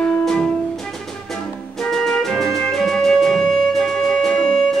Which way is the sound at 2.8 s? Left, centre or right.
Centre.